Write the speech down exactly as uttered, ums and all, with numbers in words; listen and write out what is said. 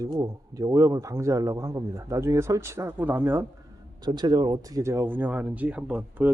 이제 오염을 방지하려고 한 겁니다. 나중에 설치하고 나면 전체적으로 어떻게 제가 운영하는지 한번 보여.